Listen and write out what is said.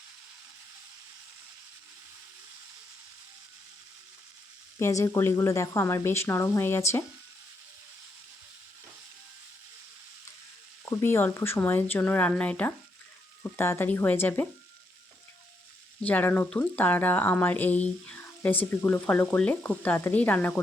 পেঁয়াজের কলিগুলো দেখো আমার বেশ নরম হয়ে গেছে। খুবই অল্প সময়ের জন্য রান্না এটা, খুব তাড়াতাড়ি হয়ে যাবে। যারা নতুন তারা আমার এই রেসিপিগুলো ফলো করলে খুব তাড়াতাড়ি রান্না করতে।